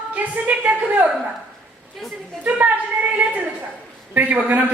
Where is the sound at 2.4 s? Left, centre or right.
Right.